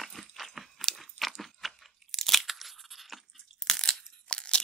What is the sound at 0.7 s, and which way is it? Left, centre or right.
Crunch, centre.